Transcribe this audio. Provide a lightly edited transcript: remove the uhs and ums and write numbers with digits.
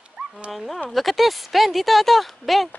Ano? Look at this. Ben, dito, ito. Ben.